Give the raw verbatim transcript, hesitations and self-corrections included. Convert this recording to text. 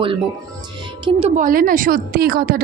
বলবো, কিন্তু বলে না সত্যি এই কথাটা।